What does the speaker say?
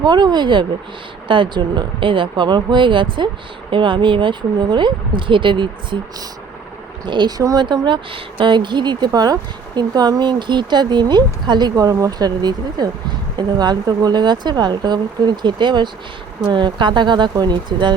বড় হয়ে যাবে, তার জন্য। এই দেখো আমার হয়ে গেছে। এবার আমি সুন্দর করে ঘেটে দিচ্ছি। এই সময় তোমরা ঘি দিতে পারো, কিন্তু আমি ঘিটা দিইনি, খালি গরম মশলাটা দিয়েছি, তাই তো। এই দেখো আলুটা গলে গেছে, আলুটাকে আমি একটু ঘেটে এবার কাদা কাদা করে নিচ্ছি। তার।